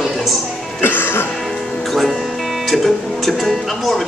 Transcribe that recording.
This. Glenn Tippin? Tipton? I'm more of a